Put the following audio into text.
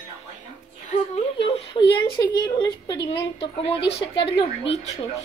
Yo voy a enseñar un experimento, como dice Carlos Bichos.